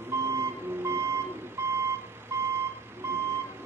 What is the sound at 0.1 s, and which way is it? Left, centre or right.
Reversing beeps, right.